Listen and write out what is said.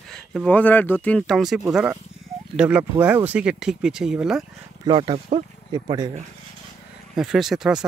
ये बहुत सारा 2-3 टाउनशिप उधर डेवलप हुआ है, उसी के ठीक पीछे ये वाला प्लॉट आपको ये पड़ेगा। मैं फिर से थोड़ा सा।